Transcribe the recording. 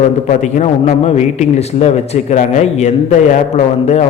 வந்து பார்த்தீங்கன்னா இன்னமும் வெயிட்டிங் லிஸ்ட்டில் வச்சுக்கிறாங்க. எந்த ஆப்பில் வந்து.